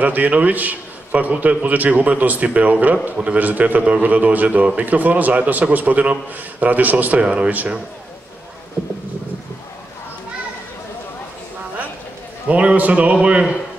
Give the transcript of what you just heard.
Radinović, Fakultet muzičkih umetnosti Beograd, Univerziteta Beograda, dođe do mikrofona zajedno sa gospodinom Radišom Stojanovićem. Hvala. Molim vas sada oboje.